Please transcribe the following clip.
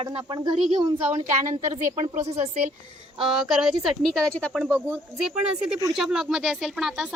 काढून आपण घरी घेऊन जाऊ आणि त्यानंतर जे पण प्रोसेस असेल, करवंदाची चटणी कदाचित आपण बघू, जे पण असेल ते पुढच्या ब्लॉगमध्ये असेल. पण आता.